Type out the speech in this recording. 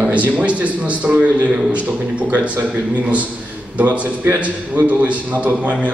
Зимой, естественно, строили, чтобы не пугать цапель, минус 25 выдалось на тот момент.